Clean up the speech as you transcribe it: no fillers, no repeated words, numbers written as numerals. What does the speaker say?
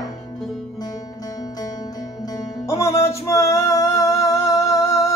Aman açma.